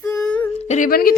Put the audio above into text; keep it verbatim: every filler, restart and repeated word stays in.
Ribbon.